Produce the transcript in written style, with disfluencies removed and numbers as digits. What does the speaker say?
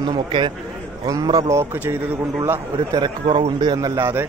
നിന്നുമൊക്കെ ഉംറ ബ്ലോക്ക് ചെയ്തത് കൊണ്ടുള്ള ഒരു തിരക്ക് കുറവുണ്ട് എന്നല്ലാതെ.